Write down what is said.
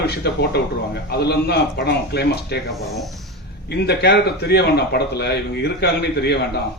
விஷயத்த கோட்டை விட்டுருவாங்க. அதுலேருந்து தான் படம் climax take off ஆகும். இந்த கேரக்டர் தெரிய வேண்டாம் படத்தில், இவங்க இருக்காங்கன்னே தெரிய வேண்டாம்.